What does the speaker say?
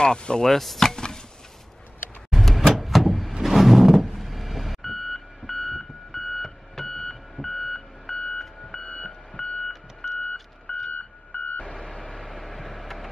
Off the list.